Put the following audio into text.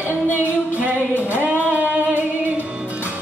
In the UK, hey.